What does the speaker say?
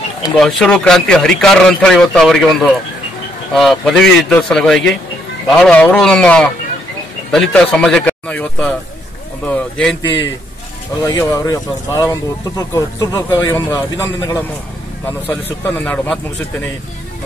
ಒಂದು ಹಸಿರು ಕ್ರಾಂತಿ ಹರಿಕಾರರು ಅಂತ ಹೇಳಿ ಇವತ್ತು ಅವರಿಗೆ ಒಂದು ಪದವಿ ಇದ್ದ ಸಲುವಾಗಿ ಬಹಳ ಅವರು ನಮ್ಮ ದಲಿತ ಸಮಾಜಕ್ಕೆ ಇವತ್ತ ಒಂದು ಜಯಂತಿ ಸಲುವಾಗಿ ಅವರಿಗೆ ಬಹಳ ಒಂದು ಉತ್ಪೂರ್ವಕವಾಗಿ ಒಂದು ಅಭಿನಂದನೆಗಳನ್ನು ನಾನು ಸಲ್ಲಿಸುತ್ತಾ ನನ್ನ ಎರಡು ಮಾತು ಮುಗಿಸುತ್ತೇನೆ.